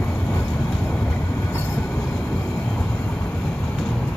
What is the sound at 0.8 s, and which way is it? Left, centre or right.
Vehicle, centre.